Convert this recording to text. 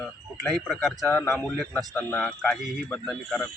कुठल्याही प्रकारचा नामोल्लेख नसताना काहीही बदनामीकारक.